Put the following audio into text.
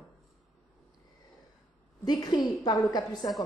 Décrit par le Capucin.